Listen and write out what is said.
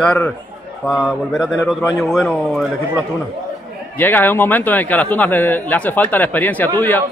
Para volver a tener otro año bueno el equipo Las Tunas. Llegas en un momento en el que a Las Tunas le hace falta la experiencia tuya.